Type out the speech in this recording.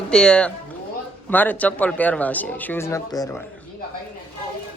તે મારે ચપ્પલ પહેરવા છે, શૂઝ નથી પહેરવા.